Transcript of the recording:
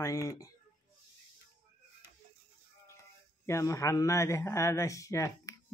يا محمد هذا الشك.